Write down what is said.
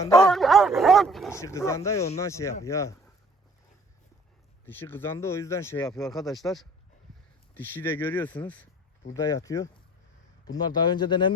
Dişi kızanda ya, ondan şey yapıyor ya. Dişi kızanda, o yüzden şey yapıyor arkadaşlar. Dişi de görüyorsunuz. Burada yatıyor. Bunlar daha önceden.